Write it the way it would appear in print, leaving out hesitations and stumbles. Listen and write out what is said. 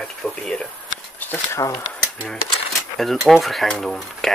Uitproberen. Dus dat gaan we nu met een overgang doen. Kijk.